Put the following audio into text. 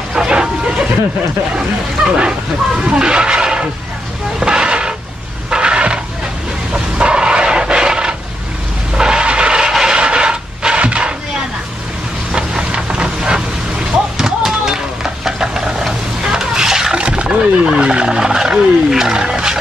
ほら。おいおい。